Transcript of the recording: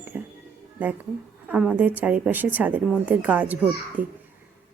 দেখো আমাদের চারিপাশে ছাদের মধ্যে গাছ ভর্তি।